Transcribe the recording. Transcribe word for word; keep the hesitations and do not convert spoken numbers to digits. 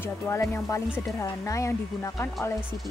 Jadwalan yang paling sederhana yang digunakan oleh C P.